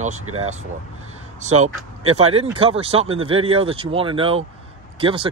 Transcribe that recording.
Else you could ask for. So if I didn't cover something in the video that you want to know, give us a